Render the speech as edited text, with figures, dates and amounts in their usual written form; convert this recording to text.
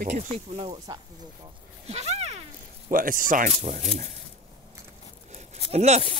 Because people know what saprobe are. Well, it's a science word, isn't it? And look,